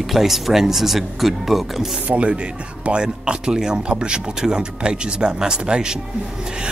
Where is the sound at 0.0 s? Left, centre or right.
Centre.